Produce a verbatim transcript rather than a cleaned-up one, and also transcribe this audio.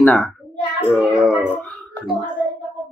Uh.